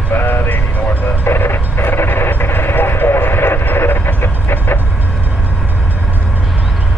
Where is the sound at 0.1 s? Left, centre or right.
Left.